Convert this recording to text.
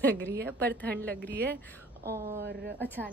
लग रही है, पर ठंड लग रही है। और अच्छा।